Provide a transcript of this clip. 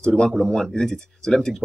Story 1, column 1, isn't it? So let me take the